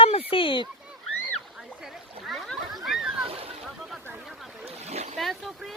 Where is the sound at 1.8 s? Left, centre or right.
Centre.